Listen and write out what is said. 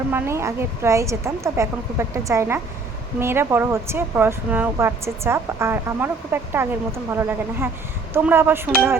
মানে আগে প্রায় যেতাম, তবে এখন খুব একটা যাই না। মেয়েরা বড় হচ্ছে, পড়াশোনাও বাড়ছে চাপ, আর আমারও খুব একটা আগের মতন ভালো লাগে না। হ্যাঁ, তোমরা আবার শুনলে।